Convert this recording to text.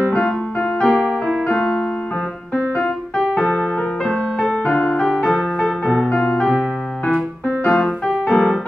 (no speech)